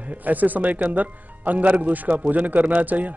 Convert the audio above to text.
है। ऐसे समय के अंदर अंगारक दोष का पूजन करना चाहिए।